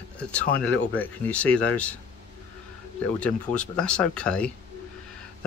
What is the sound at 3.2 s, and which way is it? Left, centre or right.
Speech, centre.